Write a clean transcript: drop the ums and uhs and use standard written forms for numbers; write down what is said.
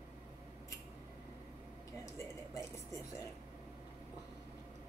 Can't let that back stiff in it.